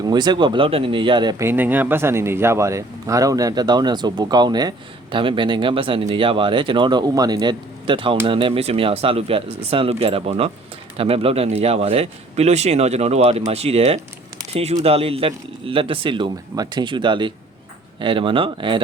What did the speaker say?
ငွေစက္ကူကဘယ်လောက်တန်နေနေရတယ်ဘယ်နိုင်ငံပိုက်ဆံနေနေရပါတယ်9000တန်1000တန်ဆိုပိုကောင်းတယ်ဒါပေမဲ့ဘယ်နိုင်ငံပိုက်ဆံနေနေရပါတယ်ကျွန်တော်တို့ဥပမာအနေနဲ့1000တန်နဲ့မိတ်ဆွေများစလို့ပြစမ်းလို့ပြတာပေါ့နော်ဒါပေမဲ့ဘယ်လောက်တန်နေရပါတယ်ပြီးလို့ရှိရင်တော့ကျွန်တော်တို့ကဒီမှာရှိတယ်ထင်းရှူးသားလေးလက်တစ်စစ်လိုမယ်ဒီမှာထင်းရှူးသားလေးအဲဒီမှာနော်အဲ။